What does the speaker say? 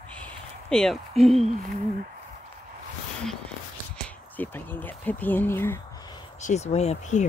Yep. See if I can get Pippi in here. She's way up here.